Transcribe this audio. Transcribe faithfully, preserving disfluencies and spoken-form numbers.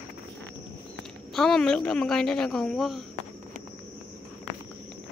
ဘာမှမလုပ်တော့မကိုင်တတ်တဲ့ကောင်ကွာ။